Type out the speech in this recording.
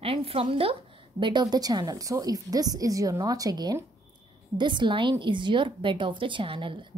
And from the bed of the channel. So if this is your notch again, this line is your bed of the channel.